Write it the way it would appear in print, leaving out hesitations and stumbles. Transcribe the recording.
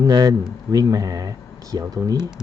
ำเงินวิ่งมาหาเขียวตรงนี้